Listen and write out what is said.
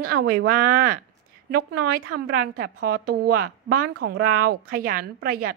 เอาไว้ว่า นกน้อยทำรังแต่พอตัว บ้านของเราขยันประหยัด